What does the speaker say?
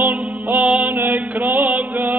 ανεκράγα.